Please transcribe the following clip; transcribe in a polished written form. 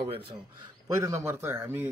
अवेर छौँ। पहिलो नम्बर त हामी।